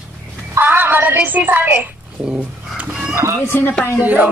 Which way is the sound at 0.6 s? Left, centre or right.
Right.